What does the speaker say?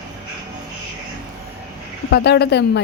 അപ്പോൾ അതവിടെ ദമ്മായി.